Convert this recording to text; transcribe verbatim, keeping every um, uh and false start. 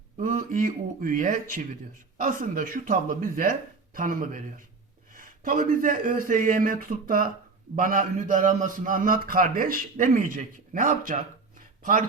I, I, U, Ü'ye çeviriyor. Aslında şu tablo bize tanımı veriyor. Tabi bize Ö S Y M tutup da bana ünlü daralmasını anlat kardeş demeyecek. Ne yapacak? Parça